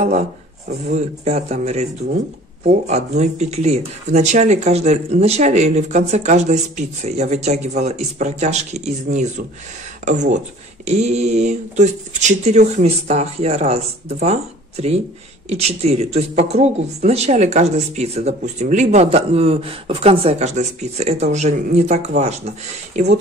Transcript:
В пятом ряду по одной петле. В начале или в конце каждой спицы я вытягивала из протяжки и снизу. Вот. И то есть в четырех местах я раз, два, три и 4. То есть по кругу в начале каждой спицы, допустим, либо в конце каждой спицы, это уже не так важно. И вот.